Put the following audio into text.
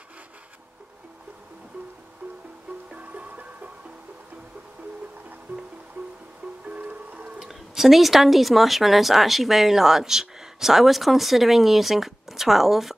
So these Dandies marshmallows are actually very large, so I was considering using 12.